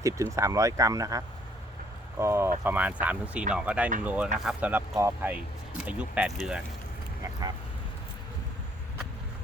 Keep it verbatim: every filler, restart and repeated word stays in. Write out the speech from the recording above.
สิบถึงสามร้อย กรัมนะครับ ก็ประมาณ สามถึงสี่ หน่อก็ได้ หนึ่ง โลนะครับสำหรับกอไผ่อายุ แปด เดือน นะครับ